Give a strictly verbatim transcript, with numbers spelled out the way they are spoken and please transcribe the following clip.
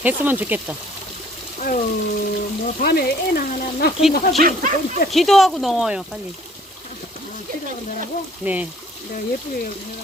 됐으면 좋겠다. 아유, 뭐 밤에 애나 하나 나 기, 기, 기도하고 넣어요, 빨리. 아, 기도하고 너라고? 네. 내가 예쁘게.